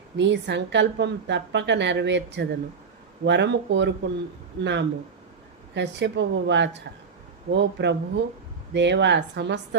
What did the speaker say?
నీ సంకల్పం తప్పక నెరవేర్చెదను. వరము కోరుకున్నాము. కశ్యప ఉవాచ. ఓ ప్రభు దేవా, సమస్త